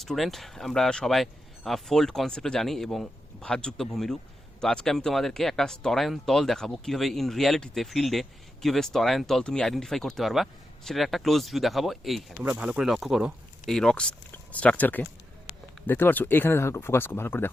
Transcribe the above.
Student, আমরা সবাই fold কনসেপ্টে জানি এবং ভাঁজযুক্ত ভূমিরূপ। তো আজকে আমি তোমাদেরকে একটা স্তরায়ন তল দেখাবো, কীভাবে ইন রিয়ালিটিতে ফিল্ডে কীভাবে স্তরায়ন তল তুমি আইডেন্টিফাই করতে পারবা, সেটার একটা ক্লোজ ভিউ দেখাবো। এইখানে তোমরা ভালো করে লক্ষ্য করো এই রক স্ট্রাকচারকে দেখতে পাচ্ছ, এখানে ফোকাস ভালো করে দেখো।